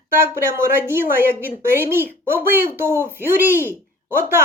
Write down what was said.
Так прямо раділа, як він переміг, побив того Ф'юрі. Отак.